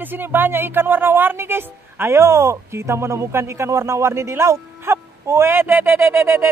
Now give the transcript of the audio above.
Di sini banyak ikan warna-warni guys. Ayo kita menemukan ikan warna-warni di laut. Hap, wede.